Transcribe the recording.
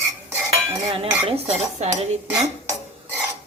અને આને આપણે સરસ સારી રીતના.